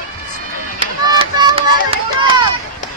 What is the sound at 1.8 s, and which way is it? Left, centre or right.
Run, centre.